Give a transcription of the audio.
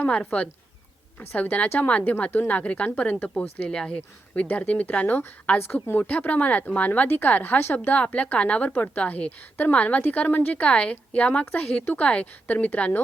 मार्फत संविधानाच्या माध्यमातून नागरिकांपर्यंत पोहोचलेले आहे. विद्यार्थी मित्रांनो, आज खूप मोठ्या प्रमाणात मानवाधिकार हा शब्द आपल्या कानावर पडतो आहे. तर मानवाधिकार म्हणजे काय, यामागचा हेतू काय? तर मित्रांनो.